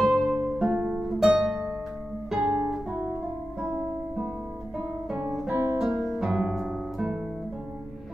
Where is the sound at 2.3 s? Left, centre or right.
Centre.